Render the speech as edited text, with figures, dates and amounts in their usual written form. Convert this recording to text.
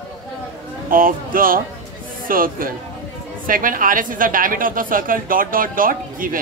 Of the circle. Segment RS is the diameter of the circle dot dot dot given.